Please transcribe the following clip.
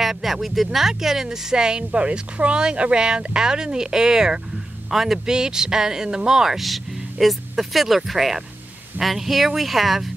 That we did not get in the seine, but is crawling around out in the air on the beach and in the marsh, is the fiddler crab. And here we have